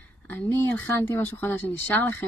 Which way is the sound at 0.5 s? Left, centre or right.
Left.